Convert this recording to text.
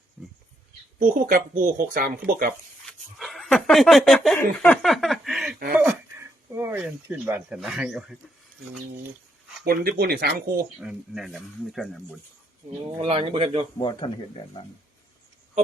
ปูคือบ่กลับ ปู 63 คือบ่กลับ โอ้ย ยังสิ้นวาสนาอยู่ บนที่ปูนี่สามคู่ เออ นั่นแหละ มันมีเท่านั้นบน โอ้ ล่างยังบ่เฮ็ดอยู่ บ่ทันเฮ็ดแบบนั้น